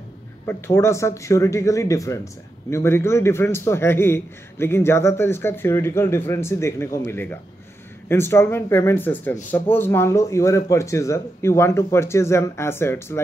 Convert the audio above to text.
पर थोड़ा सा थ्योरेटिकली डिफरेंस है। न्यूमेरिकली डिफरेंस तो है ही, लेकिन ज़्यादातर इसका थ्योरेटिकल डिफरेंस ही देखने को मिलेगा। Instalment payment system, suppose मान लो you are a purchaser, you want to purchase an assets.